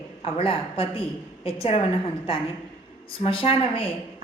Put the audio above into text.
ಅವಳ ಪತಿ ಎಚ್ಚರವನ್ನು ಹೊಂದುತ್ತಾನೆ. ಸ್ಮಶಾನವೇ.